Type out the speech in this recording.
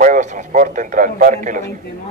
Juegos, transporte, entrada al parque, los...